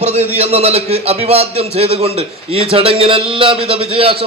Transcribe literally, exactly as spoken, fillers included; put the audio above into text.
പ്രതിനിധി എന്ന നിലക്ക് അഭിവാദ്യം ചെയ്തുകൊണ്ട് ഈ ചടങ്ങിന് എല്ലാവിധ വിജയാശംസ.